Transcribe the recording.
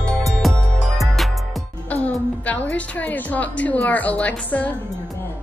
Valerie's trying to talk to our Alexa.